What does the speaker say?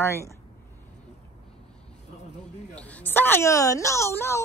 Right. Saya, no, no.